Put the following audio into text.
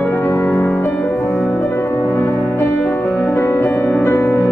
(no speech)